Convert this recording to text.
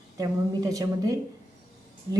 त्यामुळे मी त्याच्यामध्ये.